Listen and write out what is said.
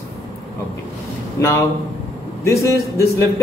Okay. Now this left.